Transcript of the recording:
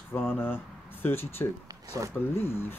Husqvarna 32. So I believe